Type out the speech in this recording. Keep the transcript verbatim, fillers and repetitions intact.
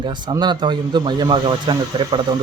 சந்தனத்தை வந்து மையமாக வச்சு அந்த திரைப்படத்தை வந்து.